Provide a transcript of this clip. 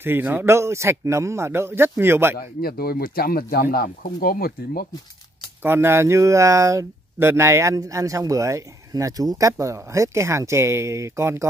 Thì nó đỡ sạch nấm mà đỡ rất nhiều bệnh. Đấy, nhà tôi 100% làm không có một tí mốc. Còn như đợt này ăn xong bưởi là chú cắt vào hết cái hàng chè con.